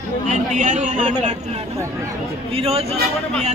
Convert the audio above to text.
నేను డిఆర్ఓ మాట్లాడుతున్నాను. ఈరోజు మీ